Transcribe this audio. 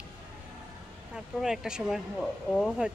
তারপরও একটা সময় ও হয়তো।